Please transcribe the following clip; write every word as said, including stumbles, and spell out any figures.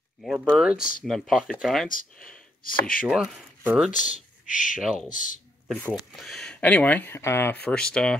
More birds, and then pocket guides, seashore, birds, shells. Pretty cool. Anyway, uh, first uh,